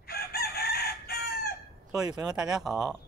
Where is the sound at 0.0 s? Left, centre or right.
Left.